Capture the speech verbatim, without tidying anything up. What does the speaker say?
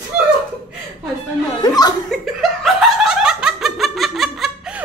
Ay sen de.